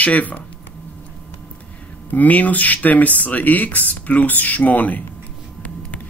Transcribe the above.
7 מינוס 12x פלוס 8.